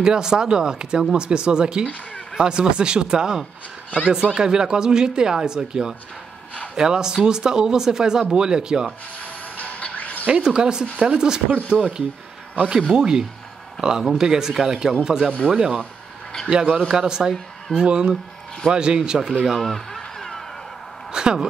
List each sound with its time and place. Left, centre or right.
0.0 s speech: centre
9.2 s a sound: left
10.3 s speech: centre
11.6 s speech: right
19.6 s speech: centre
20.2 s a sound: centre
21.1 s speech: centre